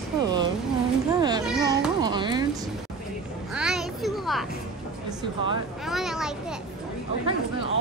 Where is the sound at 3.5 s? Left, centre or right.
Centre.